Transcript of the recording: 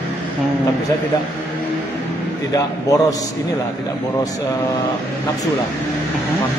Tapi saya tidak boros inilah, tidak boros nafsu lah.